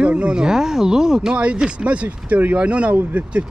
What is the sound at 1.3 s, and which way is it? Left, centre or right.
Speech, right.